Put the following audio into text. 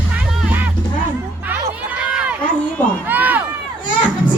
ปลาหีบ่ เอ๊ะ